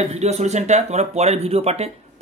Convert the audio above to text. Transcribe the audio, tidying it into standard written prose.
Video সলিউশনটা তোমরা পরের ভিডিও পার্টে।